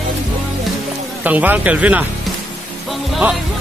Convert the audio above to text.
Tlangval Kelvin-a.